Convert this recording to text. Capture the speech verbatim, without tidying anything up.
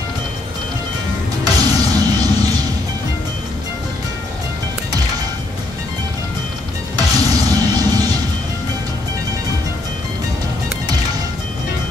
(no speech)